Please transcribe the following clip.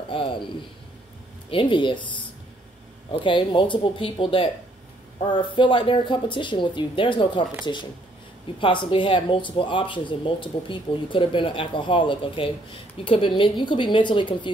Envious. Okay, multiple people that feel like they're in competition with you. There's no competition. You possibly had multiple options and multiple people. You could have been an alcoholic, okay? You could be mentally confused.